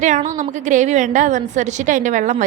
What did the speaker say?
എത്രയാണോ നമുക്ക് ഗ്രേവി വേണ്ടത് അതനുസരിച്ചിട്ട് അതിന്റെ വെള്ളം.